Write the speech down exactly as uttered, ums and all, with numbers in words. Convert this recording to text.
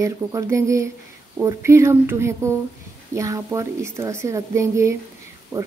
को कर देंगे और फिर हम चूहे को यहाँ पर इस तरह से रख देंगे और।